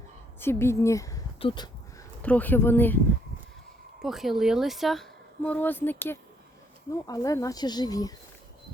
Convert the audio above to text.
Ці бідні тут трохи вони похилилися, морозники, ну, але наче живі.